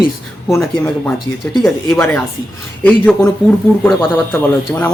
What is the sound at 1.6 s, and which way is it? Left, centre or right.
A man's voice, centre.